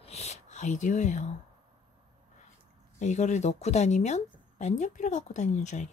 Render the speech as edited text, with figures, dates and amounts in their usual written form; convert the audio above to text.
아이디어예요. 이거를 넣고 다니면 만년필을 갖고 다니는 줄 알겠어요.